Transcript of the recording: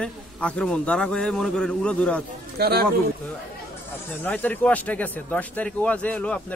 আক্রমণ দাঁড়া হয়ে মনে করেন উড়া দুরা। আপনার 9 তারিখ ওয়াজটা গেছে, 10 তারিখ ওয়াজে এলো আপনার।